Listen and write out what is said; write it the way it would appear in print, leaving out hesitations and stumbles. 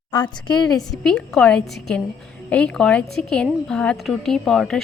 আজকের রেসিপি কড়াই চিকেন। এই কড়াই চিকেন ভাত, রুটি, পরোটার।